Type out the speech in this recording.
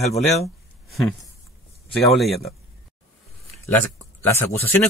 Alboledo. Sigamos leyendo. Las acusaciones